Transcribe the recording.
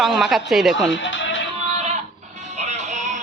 রং মাখাচ্ছে এই দেখুন।